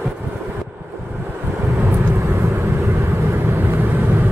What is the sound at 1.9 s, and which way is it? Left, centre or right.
Vehicle, right.